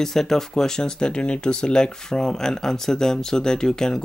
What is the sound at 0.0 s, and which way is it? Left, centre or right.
Speech, centre.